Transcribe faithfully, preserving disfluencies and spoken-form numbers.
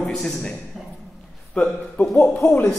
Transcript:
Obvious, isn't it? But, but what Paul is